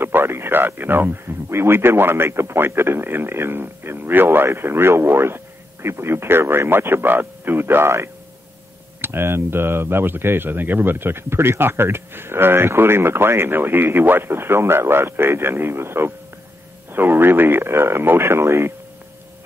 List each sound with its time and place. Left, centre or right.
0.0 s speech: right